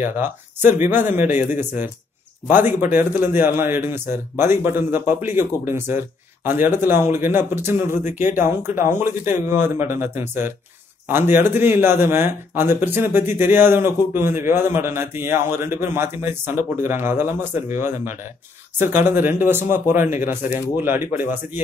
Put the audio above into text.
தெரியாதா சார்? விவாத மேடை எதுக்கு சார்? பாதிக்கப்பட்ட இடத்துல இருந்து யாரெல்லாம் எடுங்க சார். பாதிக்கப்பட்ட இருந்த பப்ளிக்கை கூப்பிடுங்க சார். அந்த இடத்துல அவங்களுக்கு என்ன பிரச்சனைன்றது கேட்டு அவங்கக்கிட்ட விவாத மேடை நடத்துங்க சார். அந்த இடத்துலையும் இல்லாதவன், அந்த பிரச்சனை பத்தி தெரியாதவனை கூப்பிட்டு வந்து விவாத மேடை நடத்திங்க. அவங்க ரெண்டு பேரும் மாத்தி மாத்தி சண்டை போட்டுக்கிறாங்க. அதெல்லாமா சார் விவாத மேடை? சார் கடந்த 2 வருஷமா போராடி நிற்கிறேன் சார். எங்க ஊர்ல அடிப்படை வசதியே.